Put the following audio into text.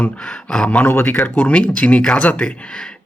মানবাধিকার কর্মী, যিনি গাজাতে।